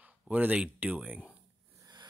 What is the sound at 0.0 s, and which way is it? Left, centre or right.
Speech, right.